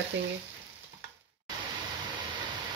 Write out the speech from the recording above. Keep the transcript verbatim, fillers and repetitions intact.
देंगे।